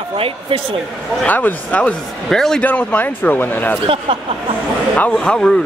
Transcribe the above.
Right? Officially. I was barely done with my intro when that happened. How rude.